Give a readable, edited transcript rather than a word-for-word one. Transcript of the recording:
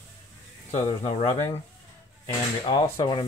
so there's no rubbing. And we also want to